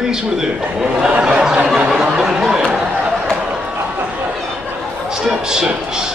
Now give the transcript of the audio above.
With it. Boil all down to 1 minute. Step 6.